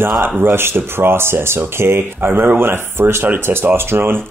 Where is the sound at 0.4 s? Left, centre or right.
Right.